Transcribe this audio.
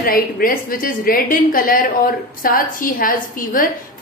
Right breast which is red in colour और साथ she has fever.